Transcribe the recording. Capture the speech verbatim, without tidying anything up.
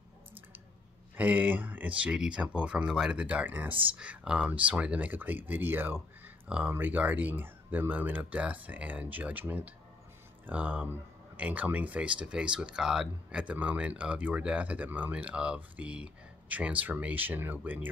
Hey, it's J D Temple from The Light of the Darkness. Um, just wanted to make a quick video um, regarding the moment of death and judgment, um, and coming face to face with God at the moment of your death, at the moment of the transformation of when you're